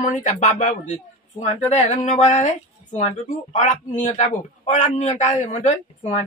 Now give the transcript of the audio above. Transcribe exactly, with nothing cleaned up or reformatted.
মনি তা বাবা বুঝি ফুয়ানটো এরম নবানালে ফুয়ানটো অলপ নিয়তাব অলপ নিয়তার মধ্যে ফুয়ান।